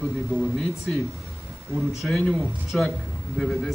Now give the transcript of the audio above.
Govornici, uručenju čak 90.